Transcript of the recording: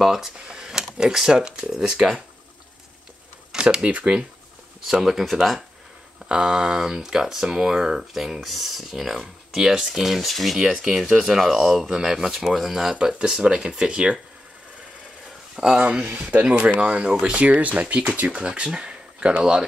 Box, except this guy, except LeafGreen. So I'm looking for that. Got some more things, you know, DS games, 3DS games. Those are not all of them. I have much more than that, but this is what I can fit here. Then moving on over here is my Pikachu collection. Got a lot of